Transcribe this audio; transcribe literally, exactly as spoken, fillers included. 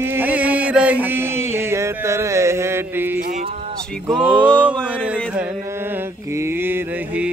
रही है तरहटी श्री गोवर्धन की रही।